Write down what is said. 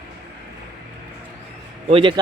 ওই যে।